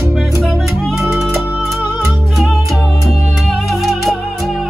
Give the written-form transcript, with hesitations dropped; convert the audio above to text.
Bésame mucho.